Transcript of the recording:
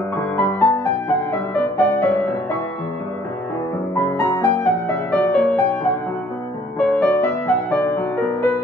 (no speech)